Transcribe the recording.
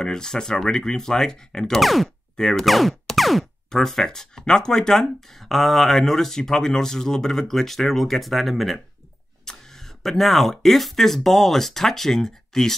And it sets it already green flag and go. There we go. Perfect. Not quite done. I noticed, you probably noticed there's a little bit of a glitch there. We'll get to that in a minute. But now, if this ball is touching the